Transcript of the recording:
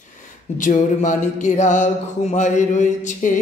জোর মানিকেরা ঘুমায় রয়েছে।